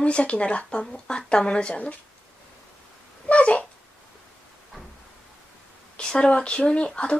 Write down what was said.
無邪気なラッパもあったものじゃの。なぜ？キサロは急にあど。